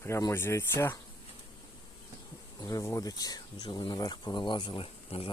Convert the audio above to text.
Прямо з яйця виводить, бджоли наверх повилазили.